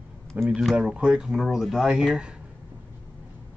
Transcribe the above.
Let me do that real quick. I'm going to roll the die here.